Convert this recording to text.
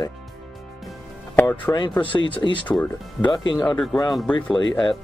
Our train proceeds eastward, ducking underground briefly at